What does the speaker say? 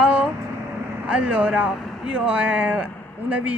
Ciao, allora, io è una vita.